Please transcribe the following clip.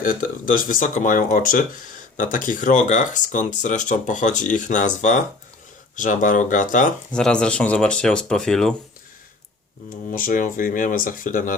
Dość wysoko mają oczy, na takich rogach, skąd zresztą pochodzi ich nazwa, żaba rogata. Zaraz zresztą zobaczcie ją z profilu. No, może ją wyjmiemy za chwilę na